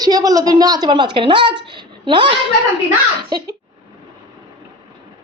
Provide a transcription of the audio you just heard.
শুয়ে পড়লো, তুই নাচ এবার মাঝখানে, নাচ নাচ। নাচ।